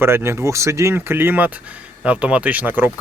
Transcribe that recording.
Передніх двох сидінь, клімат, автоматична коробка.